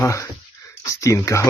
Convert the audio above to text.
Стінка.